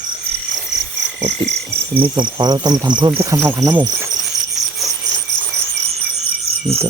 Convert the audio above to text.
ปกติจะไม่เพียงพอเราต้องมาทำเพิ่มสักคันสองคันนะผม นี่ก็